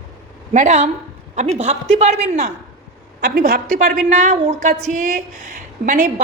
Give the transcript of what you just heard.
Madam, আপনি ভাবতে পারবেন না, আপনি ভাবতে পারবেন না ওর কাছে মানে।